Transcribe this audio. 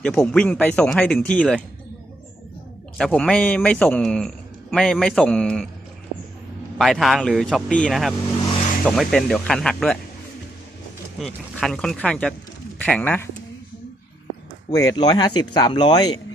เดี๋ยวผมวิ่งไปส่งให้ถึงที่เลย แต่ผมไม่ส่งปลายทางหรือ Shopee นะครับ ส่งไม่เป็นเดี๋ยวคันหักด้วย นี่คันค่อนข้างจะแข็งนะ weight 150 300